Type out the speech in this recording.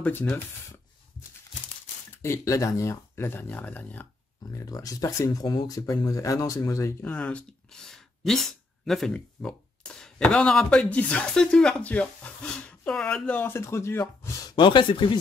Petit 9. Et la dernière, la dernière, la dernière. On met le doigt. J'espère que c'est une promo, que c'est pas une mosaïque. Ah non, c'est une mosaïque. 10 9,5. Bon. Et ben on n'aura pas eu de 10 dans cette ouverture. Oh non, c'est trop dur. Bon après, c'est prévisible.